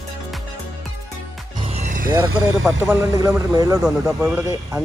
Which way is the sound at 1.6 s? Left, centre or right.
Centre.